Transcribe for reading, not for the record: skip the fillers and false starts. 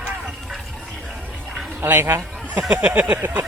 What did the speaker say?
อะไรคะ?